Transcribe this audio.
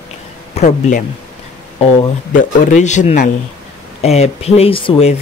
problem or the original place where